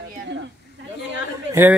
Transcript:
Mire,